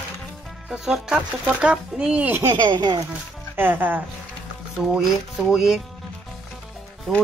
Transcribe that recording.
สดๆ ครับ สดๆ ครับ นี่ สู้อีก สู้อีก